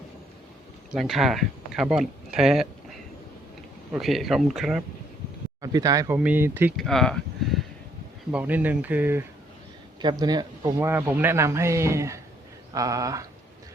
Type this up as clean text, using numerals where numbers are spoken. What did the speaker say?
หลังคาคาร์บอนแท้ โอเคขอบคุณครับ ก่อนปิดท้ายผมมี trick บอกนิดนึงคือ แก๊ปตัวเนี้ยผมว่าผมแนะนำให้